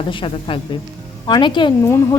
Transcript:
সাদা থাকবে। অনেকে নুন।